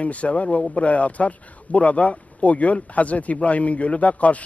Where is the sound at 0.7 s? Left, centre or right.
Left.